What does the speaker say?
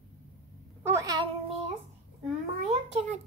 Oh, and Miss, Maya cannot.